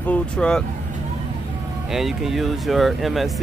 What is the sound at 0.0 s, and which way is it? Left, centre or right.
Speech, centre.